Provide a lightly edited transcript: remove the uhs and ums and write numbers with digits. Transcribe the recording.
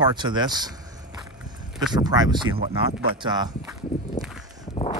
Parts of this just for privacy and whatnot, but.